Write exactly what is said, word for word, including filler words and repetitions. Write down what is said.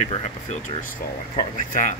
Paper HEPA filters fall apart like that.